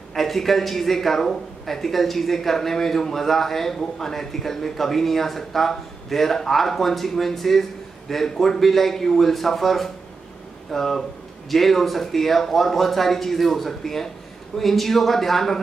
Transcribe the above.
Ethical चीज़ें करो, ethical चीज़ें करने में जो मज़ा है वो अनएथिकल में कभी नहीं आ सकता। There are consequences, there could be like you will suffer, jail हो सकती है और बहुत सारी चीज़ें हो सकती हैं, तो इन चीज़ों का ध्यान रखना।